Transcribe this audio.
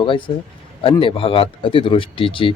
अंबाजोगाईसह अन्य भागात अतिवृष्टीची.